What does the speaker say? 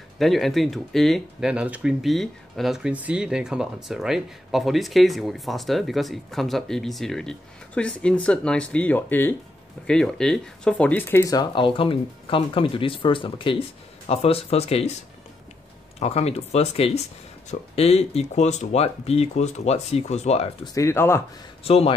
Then you enter into A, then another screen B, another screen C, then you come up answer, right? But for this case, it will be faster because it comes up A, B, C already. So you just insert nicely your A, okay, your A. So for this case, I'll come into this first number case, first case. I'll come into first case. So A equals to what, B equals to what, C equals to what. I have to state it out lah. So my